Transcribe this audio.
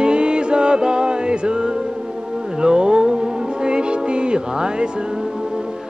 Dieser Weise lohnt sich die Reise.